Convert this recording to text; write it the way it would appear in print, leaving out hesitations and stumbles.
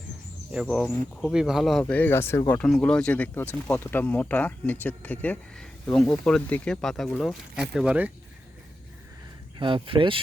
এবং খুবই ভালো হবে। গাছের গঠনগুলো যে দেখতে পাচ্ছেন কতটা মোটা নিচের থেকে, এবং উপরের দিকে পাতাগুলো একেবারে ফ্রেশ।